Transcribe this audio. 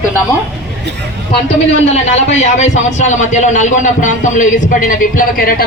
1940-50 సంవత్సరాల మధ్యలో నల్గొండ ప్రాంతంలో ఎగిసిపడిన విప్లవ కెరటం.